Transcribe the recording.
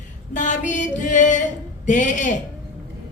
남이 돼 대에.